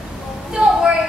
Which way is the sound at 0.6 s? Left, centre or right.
Right.